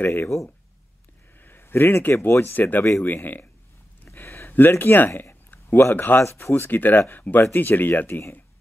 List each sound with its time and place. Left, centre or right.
0.0 s speech: left
1.4 s speech: left
4.0 s a sound: left
6.5 s speech: left